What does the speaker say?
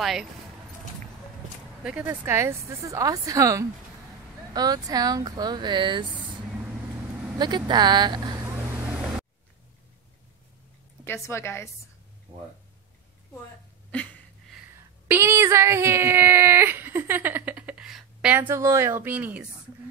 Life. Look at this, guys. This is awesome. Old Town Clovis. Look at that. Guess what, guys? What? What? Beanies are here! Bands of Loyal beanies.